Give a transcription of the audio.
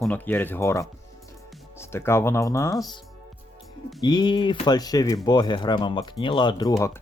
Рахунок Єресь Гора. Ось така вона в нас. І "Фальшиві боги" Грема Макніла, друга.